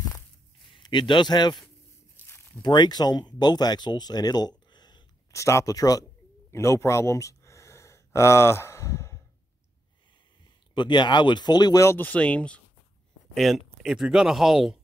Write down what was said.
It does have brakes on both axles, and it'll stop the truck, no problems. But yeah, I would fully weld the seams. And if you're going to haul